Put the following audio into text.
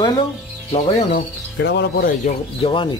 ¿Lo veo o no? Grábalo por ahí, Giovanni.